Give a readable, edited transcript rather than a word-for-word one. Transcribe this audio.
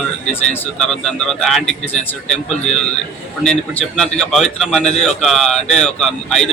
Designs, తర్వాత దాని తర్వాత antique designs, temple jewellery. ఇప్పుడు నేను చెప్పినట్టుగా పవిత్రం అనేది ఒక 5.